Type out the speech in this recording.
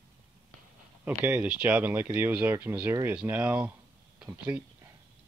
Okay, this job in Lake of the Ozarks, Missouri is now complete.